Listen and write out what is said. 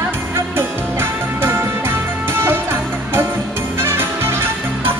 อันหนุบหนับหนุบหนับเขาจับเขาจีบ